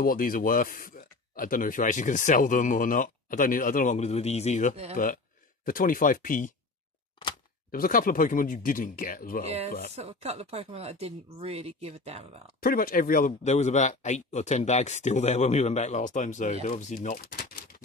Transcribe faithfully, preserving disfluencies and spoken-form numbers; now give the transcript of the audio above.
What these are worth. I don't know if you're actually gonna sell them or not. I don't. I don't know what I'm gonna do with these either. Yeah. But for twenty-five p, there was a couple of Pokemon you didn't get as well. but Yeah, sort of a couple of Pokemon that I didn't really give a damn about. Pretty much every other, there was about eight or ten bags still there when we went back last time, so Yeah. they're obviously not.